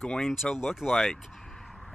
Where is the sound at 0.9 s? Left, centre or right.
Centre.